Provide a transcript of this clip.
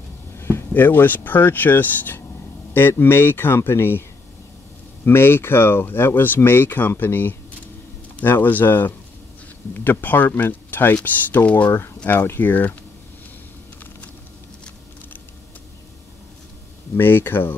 It was purchased at May Company. Mayco. That was May Company. That was a department type store out here. Mayco.